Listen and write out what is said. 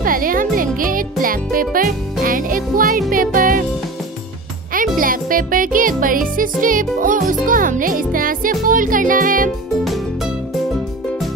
पहले हम लेंगे एक black paper and एक white paper and black paper की एक बड़ी सी स्ट्रिप और उसको हमने इस तरह से फोल्ड करना है।